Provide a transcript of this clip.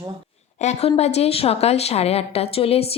এখন বাজে সকাল 8:30, চলে এসেছি।